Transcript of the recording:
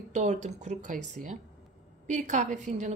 Doğradım kuru kayısıyı. Bir kahve fincanı.